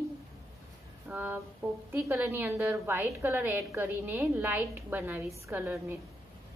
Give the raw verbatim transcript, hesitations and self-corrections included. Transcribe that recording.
પોપટી કલરની અંદર white colour add કરીને લાઇટ બનાવીશ કલરને.